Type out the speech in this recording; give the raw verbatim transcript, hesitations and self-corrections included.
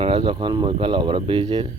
আপনারা যখন মহিপাল ওভারব্রিজের।